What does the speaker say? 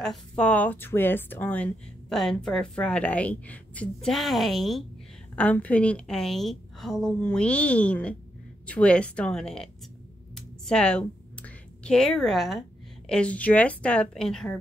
A fall twist on Fun Fur Friday. Today, I'm putting a Halloween twist on it. So, Kara is dressed up in her